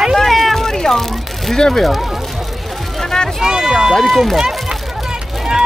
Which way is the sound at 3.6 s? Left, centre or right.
Centre.